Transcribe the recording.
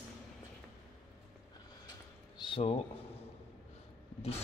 So this